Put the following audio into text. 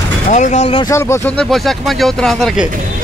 4 నిమిషాలు బస్సు ఉంది, బస్సు ఎక్కమని చెబుతున్నా అందరికీ.